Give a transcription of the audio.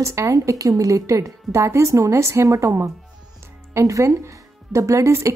And accumulated, that is known as hematoma. And when the blood is